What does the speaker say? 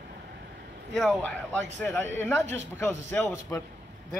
You know, like I said, and not just because it's Elvis, but then.